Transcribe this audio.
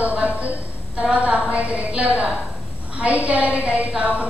Work. తర్వాత అమ్మాయికి రెగ్యులర్గా high calorie diet కాకుండా.